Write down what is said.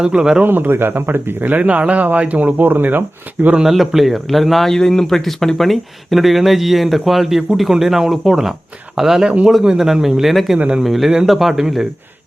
அதுக்குள்ளே வரணுன்றதுக்காக தான் படிப்பிக்கிறேன். இல்லாட்டி நான் அழகாக வாய்ச்சி உங்களுக்கு போடுற நேரம் இவர் ஒரு நல்ல பிளேயர், இல்லாட்டி நான் இதை இன்னும் ப்ராக்டிஸ் பண்ணி பண்ணி என்னுடைய எனர்ஜியை இந்த குவாலிட்டியை கூட்டிக் கொண்டே நான் உங்களுக்கு போடலாம். அதால் உங்களுக்கும் எந்த நன்மையும் இல்லை, எனக்கு எந்த நன்மையும் இல்லை, இது எந்த பாட்டும் இல்லை.